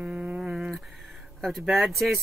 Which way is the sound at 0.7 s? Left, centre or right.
Centre.